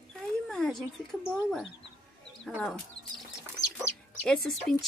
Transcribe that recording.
A imagem fica boa. Olha lá, ó. Esses pintinhos.